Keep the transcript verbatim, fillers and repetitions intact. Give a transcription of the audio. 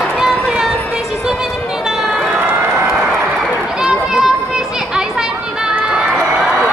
안녕하세요, 스테이씨 수민입니다. 안녕하세요, 스테이씨 아이사입니다.